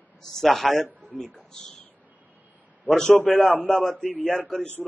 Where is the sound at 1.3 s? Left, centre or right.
Centre.